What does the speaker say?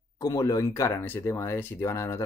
¿Cómo lo encaran ese tema de si te van a dar una